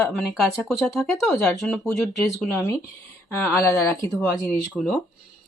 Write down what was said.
মানে কাঁচা কোচা থাকে তো, যার জন্য পুজোর ড্রেসগুলো আমি আলাদা রাখি, ধোয়া জিনিসগুলো।